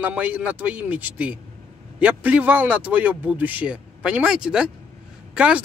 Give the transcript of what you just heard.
на твои мечты. Я плевал на твое будущее. Понимаете, да? Каждый.